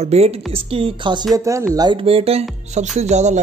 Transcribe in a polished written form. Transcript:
और वेट इसकी खासियत है, लाइट वेट है, सबसे ज़्यादा।